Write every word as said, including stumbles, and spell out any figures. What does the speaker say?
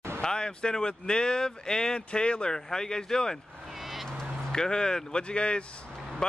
Hi, I'm standing with Niv and Taylor. How you guys doing? Good. Good. What'd you guys buy?